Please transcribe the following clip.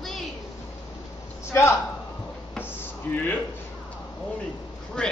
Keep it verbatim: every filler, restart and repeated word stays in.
Please. Scott. Skip. Homie. Chris.